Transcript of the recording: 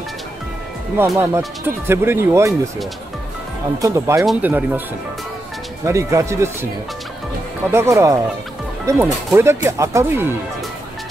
まあまあまあ、ちょっと手ぶれに弱いんですよ。ちょっとバヨンってなりますしね。なりがちですしね。まあ、だから、でもね、これだけ明るい。